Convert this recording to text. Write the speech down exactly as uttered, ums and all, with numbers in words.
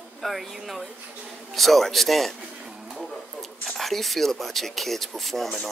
Alright, you know it. So, Stan, how do you feel about your kids performing on?